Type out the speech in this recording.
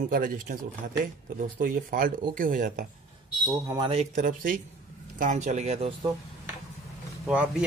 का रेजिस्टेंस उठाते तो दोस्तों ये फॉल्ट ओके हो जाता। तो हमारा एक तरफ से ही काम चल गया दोस्तों। तो आप भी।